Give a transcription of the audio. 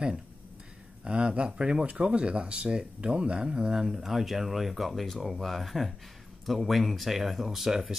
Pin. That pretty much covers it. That's it done then. And then I generally have got these little wings here, little surface.